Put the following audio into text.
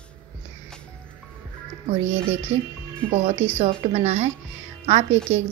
और ये देखिए बहुत ही सॉफ्ट बना है। आप ये केक।